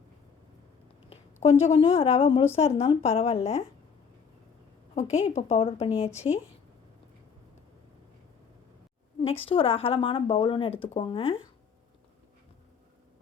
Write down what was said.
கொஞ்சம் கொஞ்சம் ரவை முழுசாக இருந்தாலும் பரவாயில்ல. ஓகே, இப்போ பவுடர் பண்ணியாச்சு. நெக்ஸ்ட்டு ஒரு அகலமான பவுல் ஒன்று எடுத்துக்கோங்க.